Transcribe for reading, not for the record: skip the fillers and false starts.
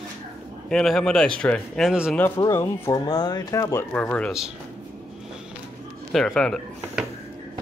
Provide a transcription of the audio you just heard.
And I have my dice tray. And there's enough room for my tablet, wherever it is. There, I found it.